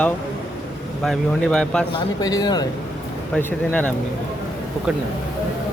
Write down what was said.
Bhiwandi bypass. आम्ही पैसे देणार आहे. पैसे देणार आम्ही, फुकट नाही.